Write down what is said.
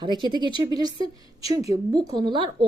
Harekete geçebilirsin. Çünkü bu konular